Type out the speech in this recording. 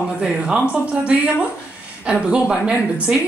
De deodorant op te delen. En dat begon bij Men.